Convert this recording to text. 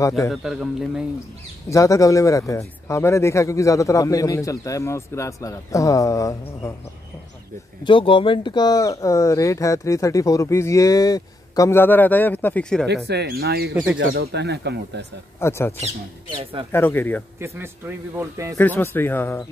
ज़्यादातर गमले में ही, ज़्यादातर गमले में रहते हैं। हाँ मैंने देखा, क्योंकि ज़्यादातर आपने गमले में चलता है, मॉस ग्रास लगाते हैं। हाँ। जो गवर्नमेंट का रेट है 334 रुपीज़, ये कम ज़्यादा रहता है या इतना फिक्स ही रहता है? फिक्स है ना, एक रुपये ज़्यादा होता है ना कम होता है सर। अच्छा। हाँ। एरोकेरिया क्रिसमस ट्री भी बोलते हैं। क्रिसमस ट्री, हाँ।